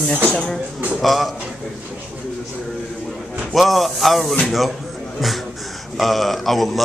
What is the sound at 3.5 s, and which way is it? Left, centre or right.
A man's voice, centre.